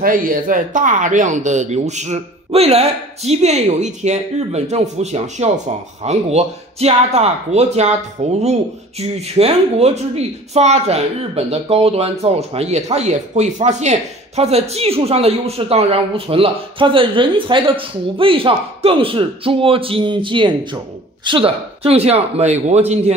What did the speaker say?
才也在大量的流失。未来，即便有一天日本政府想效仿韩国，加大国家投入，举全国之力发展日本的高端造船业，他也会发现他在技术上的优势荡然无存了，他在人才的储备上更是捉襟见肘。是的，正像美国今天。